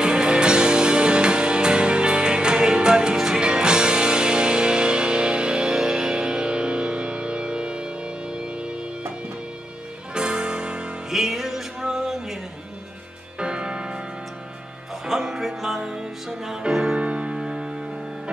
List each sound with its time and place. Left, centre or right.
0.0 s music: centre
10.1 s music: centre
11.1 s music: centre
13.4 s music: centre
15.0 s music: centre